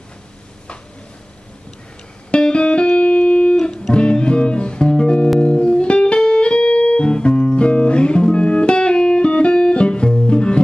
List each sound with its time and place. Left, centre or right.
2.3 s music: left
3.5 s music: centre